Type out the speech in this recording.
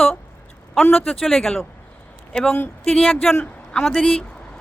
অন্যত্র চলে গেল এবং তিনি একজন আমাদেরই।